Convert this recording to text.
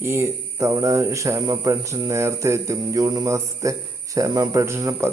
ഈ തവണ ക്ഷേമ പെൻഷൻ നേരത്തെ എത്തും. ജൂൺ മാസത്തെ ക്ഷേമ പെൻഷൻ.